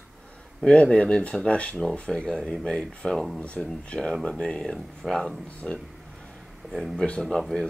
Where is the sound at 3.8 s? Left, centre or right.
Centre.